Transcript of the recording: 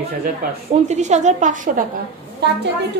29,500 টাকা। তার চাইতে একটু।